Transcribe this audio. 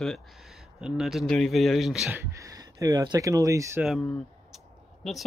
It, and I didn't do any videos, so here we are. I've taken all these nuts.